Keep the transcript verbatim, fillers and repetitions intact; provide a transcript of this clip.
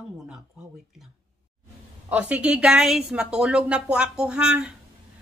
Muna ako, wait lang. O sige guys, matulog na po ako ha.